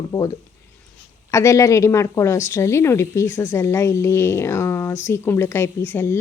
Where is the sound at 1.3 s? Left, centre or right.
Left.